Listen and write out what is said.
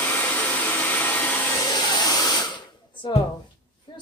So here's